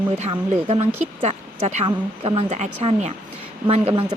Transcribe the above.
มือทำหรือกำลังคิดจะทำกำลังจะ action เนี่ย มันกำลังจะ